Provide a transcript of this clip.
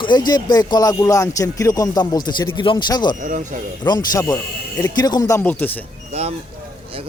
এই যে কলাগুলো আনছেন, কিরকম দাম বলতেছে? এটা কি রংসাগর? রংসাগর। রংসাগর, এটা কিরকম দাম বলতেছে? দাম।